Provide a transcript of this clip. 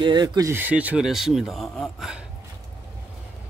깨끗이 세척을 했습니다.